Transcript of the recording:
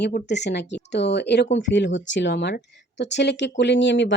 পড়তেছে নাকি, তো এরকম ফিল হচ্ছিল আমার। তো ছেলেকে কোলে নিয়ে আমি।